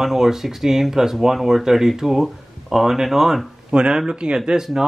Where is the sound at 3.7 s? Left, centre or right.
Right.